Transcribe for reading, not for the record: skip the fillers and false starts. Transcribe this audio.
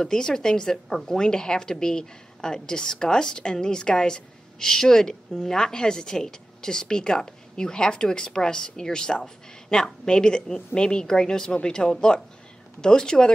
These are things that are going to have to be discussed, and these guys should not hesitate to speak up. You have to express yourself. Now, maybe Greg Newsome will be told, look, those two other